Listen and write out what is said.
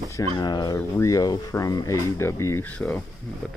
And Rio from AEW, so, but